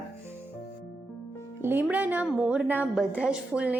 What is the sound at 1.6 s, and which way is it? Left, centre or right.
Speech, right.